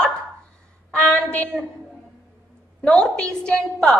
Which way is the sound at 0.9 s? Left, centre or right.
Centre.